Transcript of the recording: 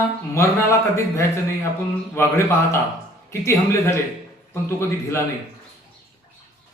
मरणाला कधीच भ्यायचं नाही. आपण वाघळे पाहता, किती हमले झाले पण तो कधी भिला नाही.